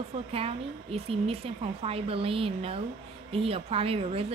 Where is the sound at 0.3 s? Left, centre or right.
Right.